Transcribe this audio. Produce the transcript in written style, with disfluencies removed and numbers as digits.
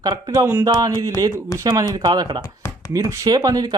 కరెక్ట్గా ఉందా అనేది లేదు విషయం అనేది కాదు అక్కడ. మీరు షేప్ అనేది.